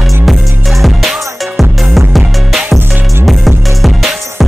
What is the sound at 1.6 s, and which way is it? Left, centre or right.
Music, centre.